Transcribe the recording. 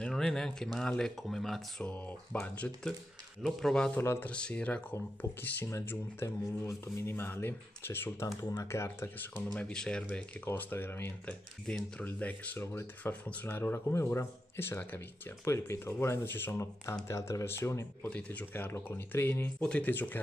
E non è neanche male come mazzo budget. L'ho provato l'altra sera con pochissime aggiunte, molto minimali. C'è soltanto una carta che secondo me vi serve e che costa veramente dentro il deck se lo volete far funzionare ora come ora, e se la cavicchia. Poi ripeto, volendo ci sono tante altre versioni, potete giocarlo con i treni, potete giocarlo